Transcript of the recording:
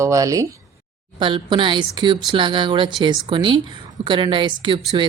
పల్పున ice cubes లాగా కూడా చేసుకొని ఒక 2 ఐస్ క్యూబ్స్.